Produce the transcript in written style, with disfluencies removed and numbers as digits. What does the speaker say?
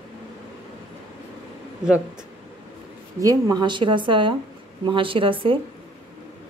रक्त ये महाशिरा से आया, महाशिरा से।